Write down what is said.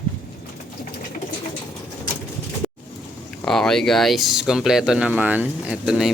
Okay guys, kompleto naman. Ito na yung